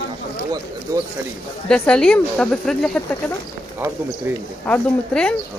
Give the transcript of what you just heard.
عشان دوت سليم. ده سليم. طب افرد لي حتة كده. عرضه مترين ده. عرضه مترين.